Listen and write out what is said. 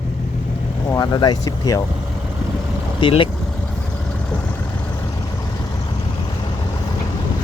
โอ้ เราได้ 10 เที่ยว ตีเล็ก